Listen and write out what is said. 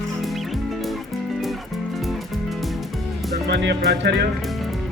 सन्माननीय प्राचार्य.